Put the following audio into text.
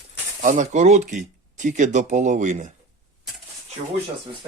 А на короткій тільки до половини. Чого зараз?